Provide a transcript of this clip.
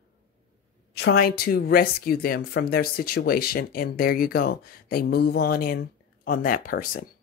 trying to rescue them from their situation. And there you go. They move on in on that person.